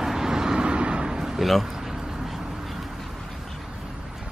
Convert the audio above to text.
You know?